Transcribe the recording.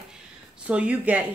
So you get